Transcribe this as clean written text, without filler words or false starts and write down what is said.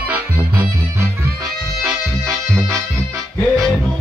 Que